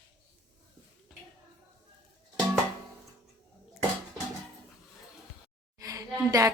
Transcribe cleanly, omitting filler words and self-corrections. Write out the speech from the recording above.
দেখ।